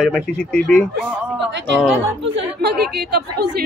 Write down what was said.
May CCTV? Oo. Pag-check na lang po, sir, makikita po kung sino.